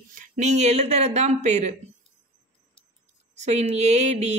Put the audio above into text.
நீங்கள் எழுதுறது தான் பேர். So in AD.